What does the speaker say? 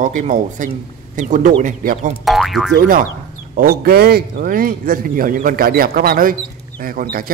Có cái màu xanh xanh quân đội này, đẹp không? Rực rỡ nhở. Ok, đấy, rất là nhiều những con cá đẹp các bạn ơi. Đây, con cá chép.